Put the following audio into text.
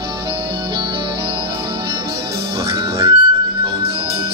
פרחים רעים בדיכאון חמוץ.